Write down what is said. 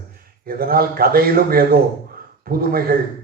இதனால் கதையிலும் ஏதோ புதுமைகள்.